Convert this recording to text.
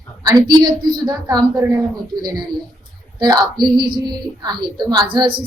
आणि ती व्यक्ती सुद्धा काम करण्याला महत्व देणारी आहे. तर आपली ही जी आहे, तर माझं असं.